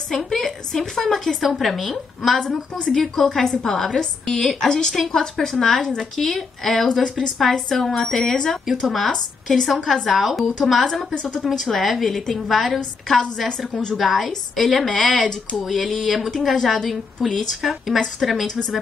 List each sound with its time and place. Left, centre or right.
0.1 s a woman's voice: centre
13.5 s a woman's voice: centre
13.9 s a woman's voice: centre
15.5 s a woman's voice: centre